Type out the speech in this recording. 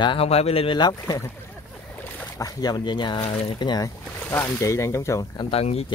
Dạ, không phải Linh Vlog. Giờ mình về nhà cái nhà. Có anh chị đang chống xuồng, anh Tân với chị.